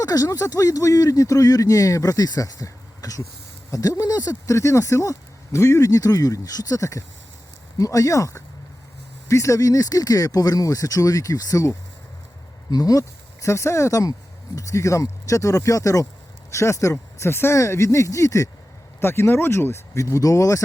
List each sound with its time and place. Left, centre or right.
0.0 s speech: left
12.7 s speech: left
18.9 s speech: left